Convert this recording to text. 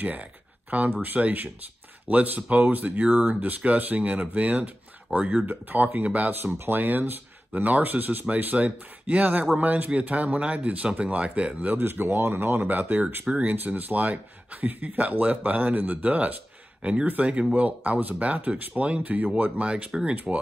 Hijack conversations. Let's suppose that you're discussing an event or you're talking about some plans. The narcissist may say, yeah, that reminds me of a time when I did something like that. And they'll just go on and on about their experience. And it's like, you got left behind in the dust. And you're thinking, well, I was about to explain to you what my experience was.